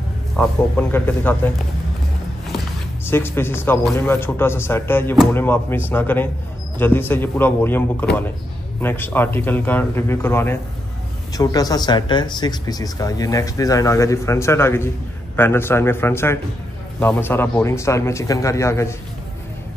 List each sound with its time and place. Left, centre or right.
0.4 s speech: centre
3.1 s speech: centre